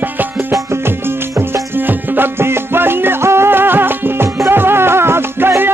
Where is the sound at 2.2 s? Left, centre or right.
Right.